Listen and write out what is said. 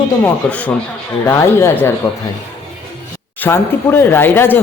অন্যতম আকর্ষণ রায় রাজার কথায়। শান্তিপুরের রায়রাজা।